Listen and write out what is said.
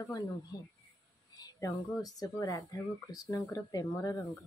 ନୁହେଁ। ରଙ୍ଗ ଉତ୍ସବ ରାଧା ଓ କୃଷ୍ଣଙ୍କର ପ୍ରେମର ରଙ୍ଗ।